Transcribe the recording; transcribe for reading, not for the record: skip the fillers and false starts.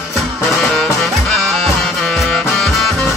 (no speech)